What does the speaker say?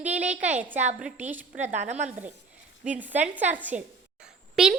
ഇന്ത്യയിലേക്ക് അയച്ച ബ്രിട്ടീഷ് പ്രധാനമന്ത്രി വിൻസ്റ്റൺ ചർച്ചിൽ. പിൻ.